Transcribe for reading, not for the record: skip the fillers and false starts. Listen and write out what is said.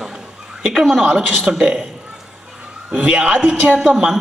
ఇక్కడ మనం ఆలోచిస్తుంటే వ్యాధి చేత.